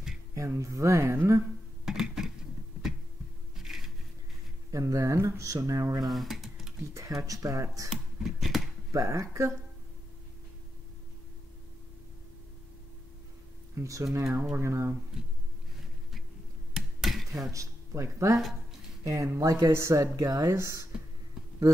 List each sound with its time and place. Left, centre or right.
0.6 s speech: right
1.9 s a sound: centre
3.5 s music: centre
4.6 s speech: right
6.0 s a sound: centre
6.9 s speech: right
7.9 s a sound: centre
8.9 s speech: right
13.7 s speech: right
16.7 s a sound: centre
17.5 s speech: right
20.5 s speech: right